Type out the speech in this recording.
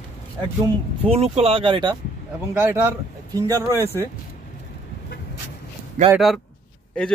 একদম ফুল খোলা গাড়িটা, এবং গাড়িটার ফিঙ্গার রয়েছে। গাড়িটার এই যে।